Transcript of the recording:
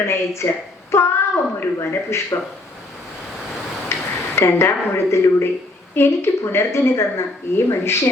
പ്രണയിച്ച പാവമൊരു വനപുഷ്പം. രണ്ടാം ഊഴത്തിലൂടെ എനിക്ക് പുനർജനി തന്ന ഈ മനുഷ്യൻ.